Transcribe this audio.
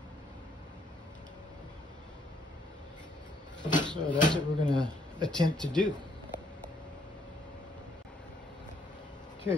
So that's what we're going to attempt to do. Okay,